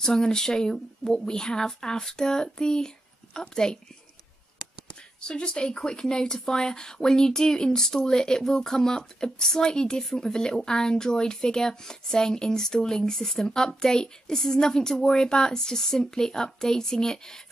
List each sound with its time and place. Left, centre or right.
0.0 s speech: centre
5.2 s speech: left